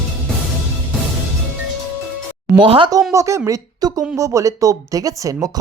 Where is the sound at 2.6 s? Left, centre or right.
Right.